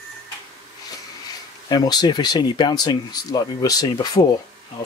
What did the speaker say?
And we'll see if we see any bouncing like we were seeing before. I'll